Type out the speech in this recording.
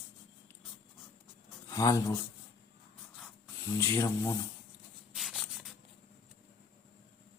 All board 03.